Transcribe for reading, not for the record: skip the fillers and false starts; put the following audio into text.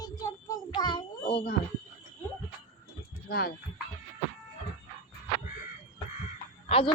चप्पल घालू? ओ, घाल घाल. अजून.